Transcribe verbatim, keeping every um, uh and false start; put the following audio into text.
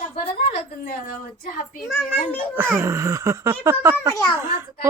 बरं झालं तर न- चहा पी पी म्हणलं. माझं काय.